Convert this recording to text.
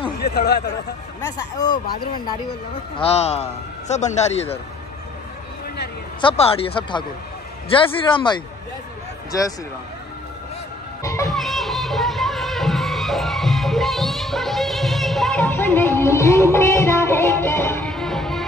ये थोड़ा थोड़ा मैं ओ बहादुर भंडारी बोल रहा हूँ। हाँ सब भंडारी इधर, सब पहाड़ी है, सब ठाकुर। जय श्री राम भाई, जय श्री राम। नहीं तेरा है।